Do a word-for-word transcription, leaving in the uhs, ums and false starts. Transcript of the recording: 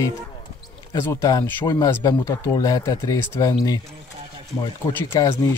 Ezután solymász bemutatón lehetett részt venni, majd kocsikázni is.